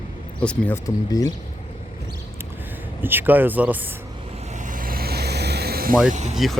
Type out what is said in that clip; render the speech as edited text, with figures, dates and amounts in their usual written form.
Ось мій автомобіль. І чекаю, зараз мають під'їхати.